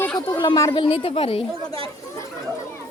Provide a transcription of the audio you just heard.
কতগুলো মার্বেল নিতে পারি।